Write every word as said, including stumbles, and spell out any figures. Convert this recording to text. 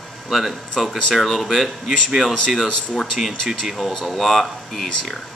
Let it focus there a little bit. You should be able to see those four T and two T holes a lot easier.